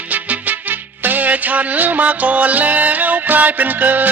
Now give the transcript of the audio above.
แต่ฉันมาก่อนแล้วกลายเป็นเก